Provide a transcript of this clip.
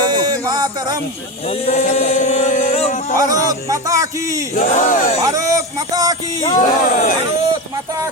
মাতরম। ভারত মাতা কি, ভারত মাতা কি, ভারত মাতা।